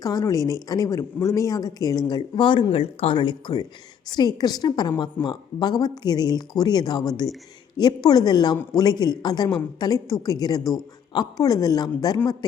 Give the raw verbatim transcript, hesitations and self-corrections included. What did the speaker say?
காணொளியினை அனைவரும் முழுமையாக கேளுங்கள். வாருங்கள் காணொளிக்குள். ஸ்ரீ கிருஷ்ண பரமாத்மா பகவத்கீதையில் கூறியதாவது: எப்பொழுதெல்லாம் உலகில் அதர்மம் தலை தூக்குகிறதோ அப்பொழுதெல்லாம் தர்மத்தை